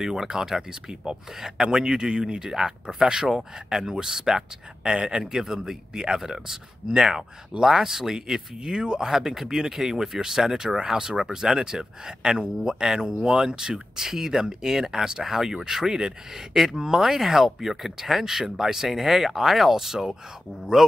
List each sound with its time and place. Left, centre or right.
0.0 s speech: centre
5.2 s speech: centre
9.0 s speech: centre